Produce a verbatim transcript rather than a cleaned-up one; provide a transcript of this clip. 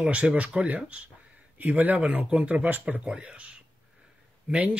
Les seves colles i ballaven el contrapàs per colles. Menys.